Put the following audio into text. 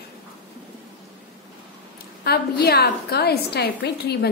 अब ये आपका इस टाइप में ट्री बन।